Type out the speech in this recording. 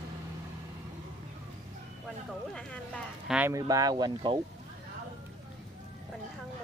Hoành cũ là 23. 23 hoành cũ. Hoành thân.